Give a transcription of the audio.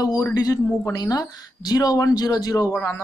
ஒரு digit move பண்ணிங்கன்னா 01001 அந்த.